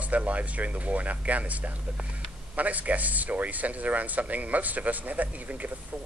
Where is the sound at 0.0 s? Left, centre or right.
Right.